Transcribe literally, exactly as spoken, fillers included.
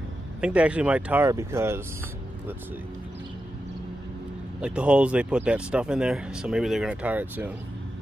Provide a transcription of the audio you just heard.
I think they actually might tar because, let's see, like the holes they put that stuff in there, so maybe they're gonna tar it soon.